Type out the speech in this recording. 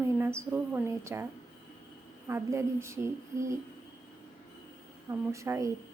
महिना सुरू होण्याच्या आदल्या दिवशी ही अमावस्या येते.